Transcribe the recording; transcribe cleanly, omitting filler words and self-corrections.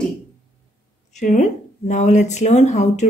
Children, now let's learn how to